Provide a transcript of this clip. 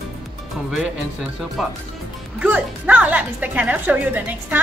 Conveyor and sensor parts. Good. Now I'll let Mr. Kenneth show you the next task.